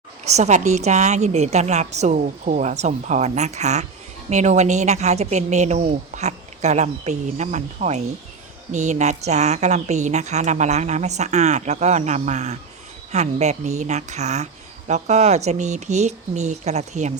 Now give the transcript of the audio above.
สวัสดีจ้ายินดีต้อนรับสู่ครัวสมพรนะคะ เมนูวันนี้นะคะจะเป็นเมนูผัดกะหล่ำปีน้ำมันหอย นี่นะจ๊ะกะหล่ำปีนะคะนำมาล้างน้ำให้สะอาด แล้วก็นำมา หั่นแบบนี้นะคะ แล้วก็จะมีพริกมีกระเทียม